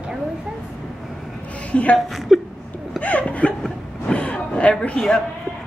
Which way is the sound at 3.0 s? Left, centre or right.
Left.